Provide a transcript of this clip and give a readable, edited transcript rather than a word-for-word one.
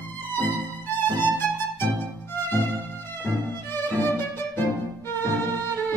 (no speech)